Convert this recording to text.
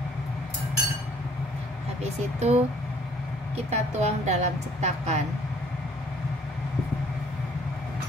Habis itu kita tuang dalam cetakan.